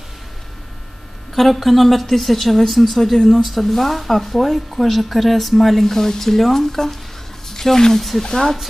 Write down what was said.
Коробка номер 1892, Апой, кожа КРС маленького теленка, темные цвета.